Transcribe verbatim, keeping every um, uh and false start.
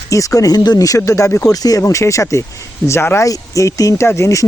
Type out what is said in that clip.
ISKCON Hindu নিষিদ্ধ দাবি করছি এবং সেই সাথে যারাই এই তিনটা জিনিস।